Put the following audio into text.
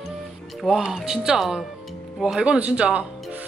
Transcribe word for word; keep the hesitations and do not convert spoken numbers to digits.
와, 진짜. 와, 이거는 진짜.